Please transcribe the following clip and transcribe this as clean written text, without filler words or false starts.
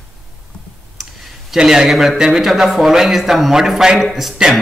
चलिए आगे बढ़ते हैं। Which of the following is the modified stem.